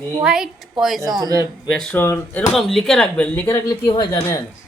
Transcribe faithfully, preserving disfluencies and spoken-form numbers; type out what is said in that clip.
White poison. তারপরে বেসন, এরকম লিখে রাখবেন। লিখে রাখলে কি হয় জানেন?